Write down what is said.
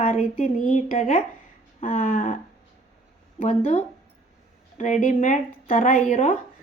ಆ ರೀತಿ ನೀಟಾಗಿ ಒಂದು ರೆಡಿಮೇಡ್ ಥರ ಇರೋ.